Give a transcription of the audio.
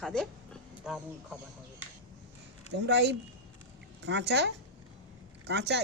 স্বাদের দারুণ খাবার হবে। তোমরা এই কাঁচা কাঁচা।